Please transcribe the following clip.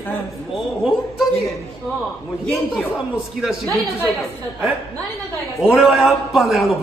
もう本当にもう日向さんも好きだし、何の回が好きだった？え？何の回が好き？俺はやっぱね、